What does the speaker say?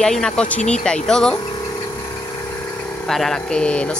Hay una cochinita y todo, para que los